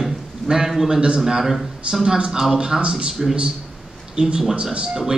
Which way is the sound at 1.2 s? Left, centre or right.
Centre.